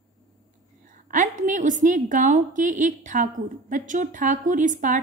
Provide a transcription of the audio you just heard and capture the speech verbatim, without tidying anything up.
अंत में उसने गांव के एक ठाकुर, बच्चों ठाकुर इस पाठ।